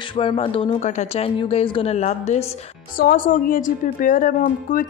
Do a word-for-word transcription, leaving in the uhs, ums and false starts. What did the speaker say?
Shawarma दोनों का touch है and you guys gonna love this। Sauce हो गई है जी प्रिपेयर। अब हम क्विक।